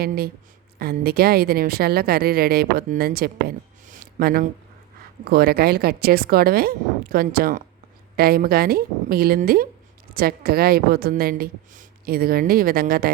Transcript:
అండి. అందుకే 5 నిమిషాల్లో కర్రీ రెడీ అయిపోతుందని చెప్పాను. మనం కూరగాయలు కట్ చేసుకోవడమే కొంచెం టైం, కానీ మిగిలింది చక్కగా అయిపోతుందండి. ఇదిగోండి, ఈ విధంగా.